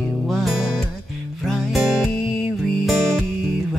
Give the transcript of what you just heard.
วาดไร้ วี่แว